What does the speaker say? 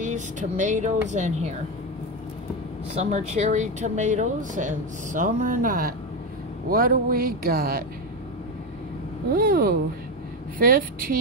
These tomatoes in here. Some are cherry tomatoes and some are not. What do we got? Ooh, 15.